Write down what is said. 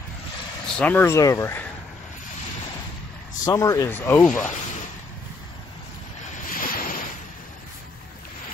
Summer's over. Summer is over.